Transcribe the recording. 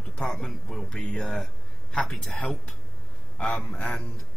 Department will be happy to help, and